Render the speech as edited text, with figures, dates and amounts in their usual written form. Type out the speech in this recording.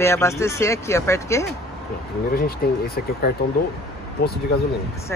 Vem abastecer aqui, aperta o quê? Primeiro a gente tem esse aqui é o cartão do posto de gasolina.